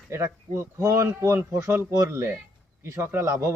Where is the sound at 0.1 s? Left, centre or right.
Right.